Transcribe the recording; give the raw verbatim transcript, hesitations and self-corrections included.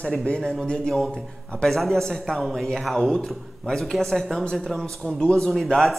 Série B, né, no dia de ontem. Apesar de acertar um e errar outro, mas o que acertamos, entramos com duas unidades.